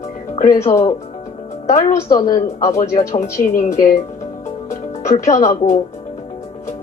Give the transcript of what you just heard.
그래서 딸로서는 아버지가 정치인인 게 불편하고.